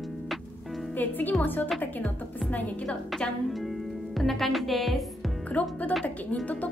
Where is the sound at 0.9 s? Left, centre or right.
Left.